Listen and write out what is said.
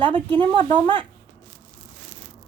แล้วไปกินให้หมดนมอะ